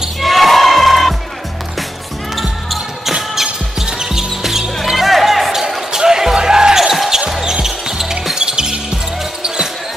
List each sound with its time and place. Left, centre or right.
0.2 s a sound: centre
2.7 s music: centre
4.8 s basketball bounce: centre
7.2 s music: centre